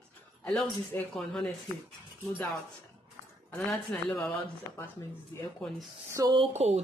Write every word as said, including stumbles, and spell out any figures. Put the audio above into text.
I love this aircon, honestly, no doubt. Another thing I love about this apartment is the aircon is so cold.